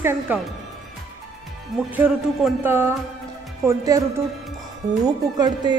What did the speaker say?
Can come. मुख्य ऋतू कोणता? कोणत्या ऋतूत खूप उकडते?